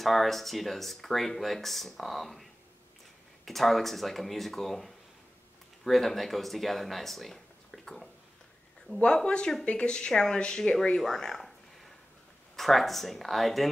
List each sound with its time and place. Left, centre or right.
0.0 s speech: centre
3.4 s speech: centre
9.0 s speech: centre